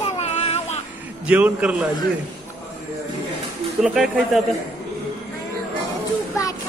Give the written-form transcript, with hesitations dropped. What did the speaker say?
जेवण करायला आली. तुला काय खायचं आता?